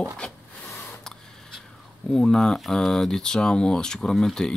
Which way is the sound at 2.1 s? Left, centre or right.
Centre.